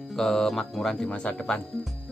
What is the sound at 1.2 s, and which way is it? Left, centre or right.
Speech, centre.